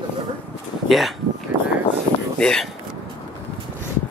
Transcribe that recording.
The river? Yeah. Right there? Yeah.